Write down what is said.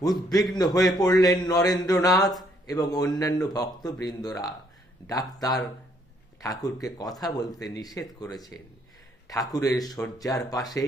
উদ্বিগ্ন হয়ে পড়লেন নরেন্দ্রনাথ এবং অন্যান্য ভক্তবৃন্দরা। ডাক্তার ঠাকুরকে কথা বলতে নিষেধ করেছেন। ঠাকুরের শয্যার পাশে।